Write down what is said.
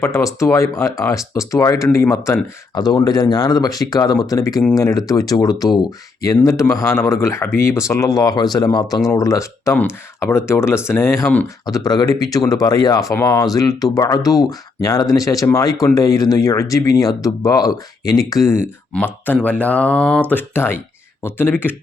വസ്തുവായിട്ടുണ്ട് ഈ മത്തൻ. അതുകൊണ്ട് ഞാനത് ഭക്ഷിക്കാതെ മുത്തുനബിക്ക് ഇങ്ങനെ എടുത്തു വെച്ചു കൊടുത്തു. എന്നിട്ട് മഹാനവർകൾ ഹബീബ് സല്ലല്ലാഹു അലൈഹി വസല്ലമ തങ്ങളോടുള്ള ഇഷ്ടം, അവിടുത്തെയോടുള്ള സ്നേഹം അത് പ്രകടിപ്പിച്ചുകൊണ്ട് പറയുക, ഫമാ സിൽതു ബഅദു, ഞാനതിന് ശേഷമായിക്കൊണ്ടേയിരുന്നു, യുഅ്ജിബിനി അദ്ദുബ്ബാ, എനിക്ക് മത്തൻ വല്ലാത്ത ഇഷ്ടമായി. മുത്തുനബിക്ക്.